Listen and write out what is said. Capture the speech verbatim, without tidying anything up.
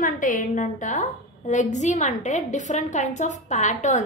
అంటే ఏంటంట, లెగ్జీమ్ అంటే different kinds of patterns.